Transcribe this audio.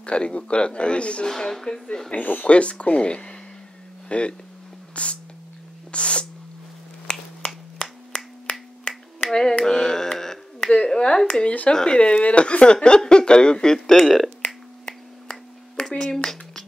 Kari gukora kabisa. Kakoze. Ukwezi kumwe. Tss, tss. Oya, ni wapi, nigishaka kwirebera. Kari kukwitegera. Pupim.